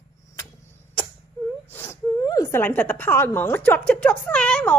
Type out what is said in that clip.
ស្រឡាញ់ផលិតផលហ្មងជាប់ចិត្តជាប់ស្នេហ៍ហ្មង។